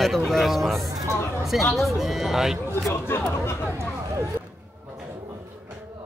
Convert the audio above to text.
りがとうございます。1000円ですね。はい。